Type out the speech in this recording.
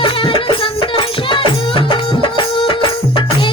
సంతోషాలు.